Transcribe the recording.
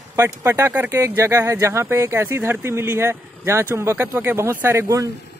पटपटा करके एक जगह है जहाँ पे एक ऐसी धरती मिली है जहाँ चुंबकत्व के बहुत सारे गुण।